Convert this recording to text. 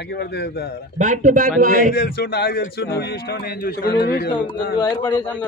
Back to back. నీకు తెలుసు, నాకు తెలుసు, నువ్వు చూసినావు, నేను చూసినా. ఏర్పాటు చేసి.